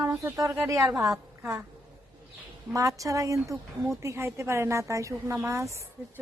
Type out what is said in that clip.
মাছের তরকারি আর ভাত খা। মাছ ছাড়া কিন্তু মতি খাইতে পারে না, তাই শুকনা মাছ।